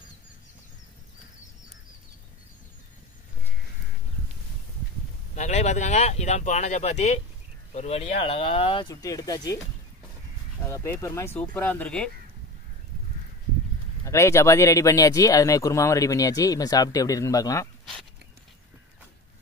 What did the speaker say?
மக்களே பார்த்துக்கோங்க, இதான் பானை சப்பாத்தி. ஒரு வழியாக அழகாக சுட்டு எடுத்தாச்சு. அழகாக பேப்பர் மாதிரி சூப்பராக வந்திருக்கு. மக்களே சப்பாத்தி ரெடி பண்ணியாச்சு, அது மாதிரி குருமாவும் ரெடி பண்ணியாச்சு. இப்போ சாப்பிட்டு எப்படி இருக்குன்னு பார்க்கலாம்.